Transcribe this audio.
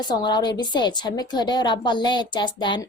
ส่งเราเรียนพิเศษ ฉันไม่เคยได้รับบัลเล่ต์ แจ๊สแดนซ์